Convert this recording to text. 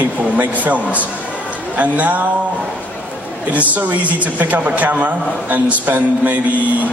People make films. And now it is so easy to pick up a camera and spend maybe